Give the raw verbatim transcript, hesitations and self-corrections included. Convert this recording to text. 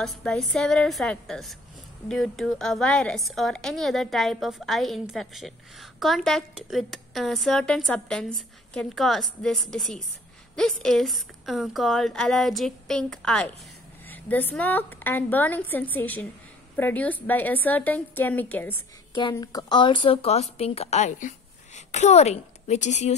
By several factors due to a virus or any other type of eye infection. Contact with a certain substance can cause this disease. This is uh, called allergic pink eye. The smoke and burning sensation produced by a certain chemicals can also cause pink eye. Chlorine, which is used